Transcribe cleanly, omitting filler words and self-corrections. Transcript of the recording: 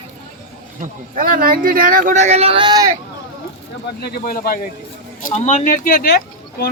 त्याला 90 कुठे गेला रे? बदल्याचे बैल पाहिजे. अमळनेरचे ते.